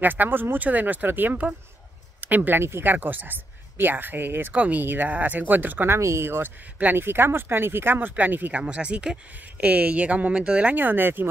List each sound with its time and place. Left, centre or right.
0.0 s speech: right
4.6 s speech: right
5.9 s speech: right
8.5 s speech: right
10.8 s speech: right